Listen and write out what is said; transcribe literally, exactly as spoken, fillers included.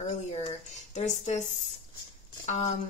Earlier, there's this um,